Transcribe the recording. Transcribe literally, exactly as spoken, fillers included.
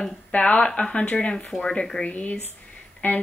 About a hundred and four degrees, and